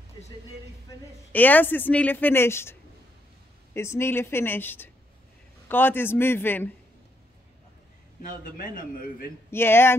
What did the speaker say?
Is it nearly finished? Yes, it's nearly finished. It's nearly finished. God is moving. No, the men are moving. Yeah, and